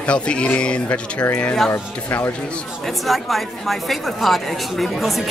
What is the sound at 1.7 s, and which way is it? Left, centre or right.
Speech, left.